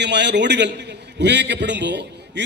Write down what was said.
റോഡുകൾ ഉപയോഗിക്കപ്പെടുമ്പോൾ ഈ